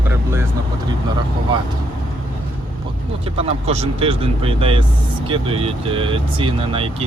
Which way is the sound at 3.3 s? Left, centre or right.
Centre.